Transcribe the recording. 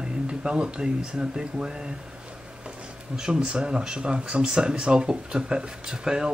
And develop these in a big way. I shouldn't say that, should I? Because I'm setting myself up to fail.